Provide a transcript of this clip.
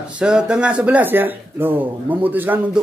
10.30 ya. Loh, memutuskan untuk